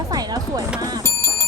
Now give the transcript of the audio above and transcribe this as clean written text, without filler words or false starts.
ใส่แล้วสวยมาก